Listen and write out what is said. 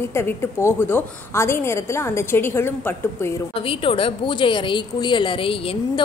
வீட்டை விட்டு போகுதோ அதே நேரத்தில் அந்த செடிகளும் பட்டு போயிடும். வீட்டோட பூஜை அறை, குளியலறை எந்த